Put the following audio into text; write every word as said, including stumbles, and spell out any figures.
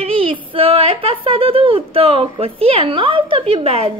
Visto? È passato tutto, così è molto più bello.